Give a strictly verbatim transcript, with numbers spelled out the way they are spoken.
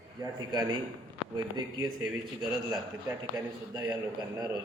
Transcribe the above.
ज्या ठिकाणी वैद्यकीय सेवेची गरज लागते त्या ठिकाणीसुद्धा या लोकांना रोज.